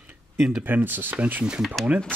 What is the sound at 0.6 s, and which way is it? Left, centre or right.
Speech, right.